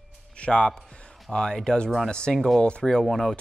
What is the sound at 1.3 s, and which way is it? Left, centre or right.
Speech, left.